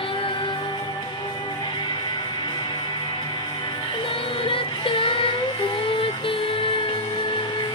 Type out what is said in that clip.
I wanna dance with you.